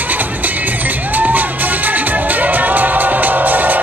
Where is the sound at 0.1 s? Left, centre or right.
Right.